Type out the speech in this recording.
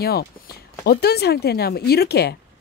어떤 상태냐면 이렇게.